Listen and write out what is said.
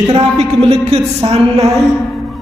የትራፊክ ምልክት ሳናይ።